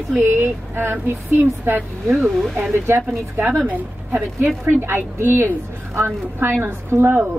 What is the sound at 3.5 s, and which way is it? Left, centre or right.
Speech, right.